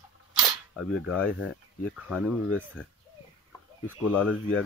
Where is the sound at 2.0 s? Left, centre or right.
Centre.